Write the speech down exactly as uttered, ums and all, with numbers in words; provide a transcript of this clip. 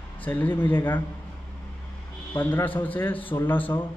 Salary मिलेगा पंद्रह सौ से सोलह सौ।